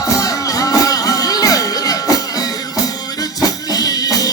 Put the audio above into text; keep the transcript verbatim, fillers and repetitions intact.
പുള്ളിമയിലേറിക്കൊണ്ട് ഊരു ചുറ്റി.